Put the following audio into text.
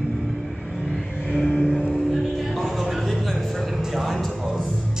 Oh, there'll be people in front and behind of us.